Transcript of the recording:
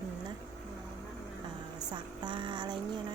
นะ สระปลาอะไรเงี้ยนะ